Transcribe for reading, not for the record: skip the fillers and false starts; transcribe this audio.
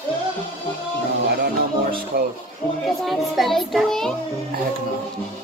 No, I don't know Morse code. You speak Spanish? Heck no.